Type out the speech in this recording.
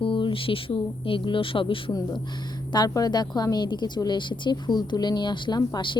ফুল, শিশু এগুলো সবই সুন্দর। তারপরে দেখো আমি এদিকে চলে এসেছি, ফুল তুলে নিয়ে আসলাম। পাশে।